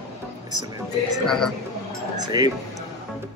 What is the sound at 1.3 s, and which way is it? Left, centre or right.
Speech, centre.